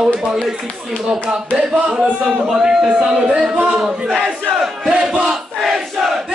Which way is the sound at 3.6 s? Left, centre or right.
Centre.